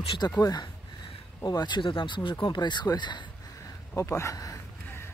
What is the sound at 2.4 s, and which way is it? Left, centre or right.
Speech, left.